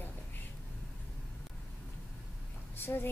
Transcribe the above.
others. So they